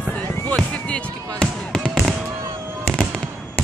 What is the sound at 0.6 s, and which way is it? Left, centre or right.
Basketball bounce, centre.